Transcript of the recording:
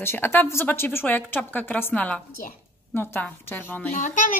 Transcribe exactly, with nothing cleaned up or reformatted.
A ta, zobaczcie, wyszła jak czapka krasnala. Gdzie? No ta, w czerwonej. No ta.